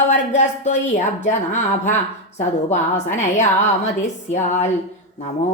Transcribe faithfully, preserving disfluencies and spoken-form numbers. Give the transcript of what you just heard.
വർഗസ്ത്വയ്യബ്ജനാഭ സദുപാസനയാ മതി സ്യാൽ. നമോ.